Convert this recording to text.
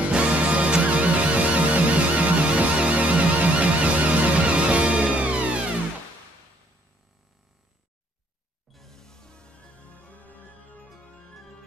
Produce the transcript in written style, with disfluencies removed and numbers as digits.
(no speech)